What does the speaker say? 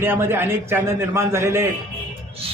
मीडियामध्ये अनेक चॅनल निर्माण झालेले आहेत.